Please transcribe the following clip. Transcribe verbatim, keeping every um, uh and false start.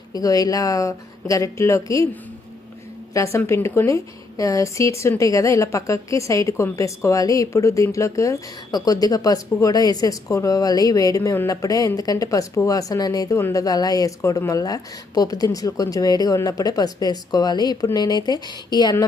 ఇగో ఇలా గరిటెలోకి రసం పిండుకుని సీడ్స్ ఉంటాయి కదా, ఇలా పక్కకి సైడ్ కొంపేసుకోవాలి. ఇప్పుడు దీంట్లోకి కొద్దిగా పసుపు కూడా వేసేసుకోవాలి వేడిమే ఉన్నప్పుడే, ఎందుకంటే పసుపు వాసన అనేది ఉండదు అలా వేసుకోవడం వల్ల. పోపు దినుసులు కొంచెం వేడిగా ఉన్నప్పుడే పసుపు వేసుకోవాలి. ఇప్పుడు నేనైతే ఈ అన్నం.